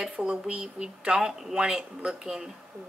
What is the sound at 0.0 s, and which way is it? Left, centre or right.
Speech, centre.